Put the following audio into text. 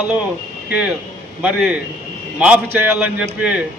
మరి మాఫీ చేయాలని చెప్పి.